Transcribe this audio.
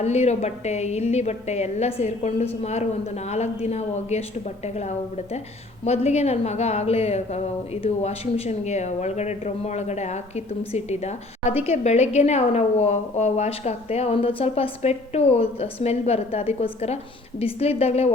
ಅಲ್ಲಿರೋ ಬಟ್ಟೆ, ಇಲ್ಲಿ ಬಟ್ಟೆ ಎಲ್ಲ ಸೇರಿಕೊಂಡು ಸುಮಾರು ಒಂದು 4 ದಿನ ಒಗೆಯೋಷ್ಟು ಬಟ್ಟೆಗಳಾಗೋಗ್ಬಿಡುತ್ತೆ. ಮೊದಲಿಗೆ ನನ್ನ ಮಗ ಆಗಲೇ ಇದು ವಾಷಿಂಗ್ ಮಿಷನ್ಗೆ ಒಳಗಡೆ ಡ್ರಮ್ ಒಳಗಡೆ ಹಾಕಿ ತುಂಬಿಸಿಟ್ಟಿದ್ದ. ಅದಕ್ಕೆ ಬೆಳಗ್ಗೆನೇ ಅವನ ವಾಶ್ಗೆ ಹಾಕ್ದೆ. ಒಂದೊಂದು ಸ್ವಲ್ಪ ಸ್ವೆಟ್ಟು ಸ್ಮೆಲ್ ಬರುತ್ತೆ, ಅದಕ್ಕೋಸ್ಕರ ಬಿಸಿಲಿದ್ದಾಗಲೇ.